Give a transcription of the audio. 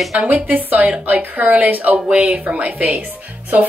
And with this side, I curl it away from my face. So